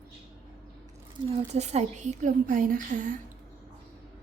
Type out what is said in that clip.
เราจะใส่พริกลงไปนะคะ